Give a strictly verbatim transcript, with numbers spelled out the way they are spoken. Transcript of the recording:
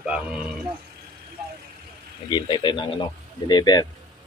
Habang naghihintay tayo ng ano, deliver.